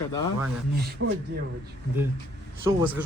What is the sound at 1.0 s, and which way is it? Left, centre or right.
Speech, right.